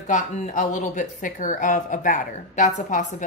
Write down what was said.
Gotten a little bit thicker of a batter. That's a possibility.